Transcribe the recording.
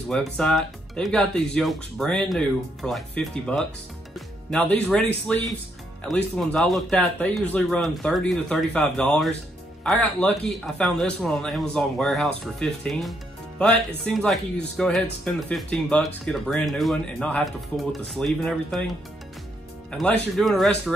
Website, they've got these yokes brand new for like 50 bucks. Now these ReadySleeves, at least the ones I looked at, they usually run $30 to $35. I got lucky, I found this one on Amazon Warehouse for 15, but it seems like you can just go ahead and spend the 15 bucks, get a brand new one, and not have to fool with the sleeve and everything. Unless you're doing a restoration.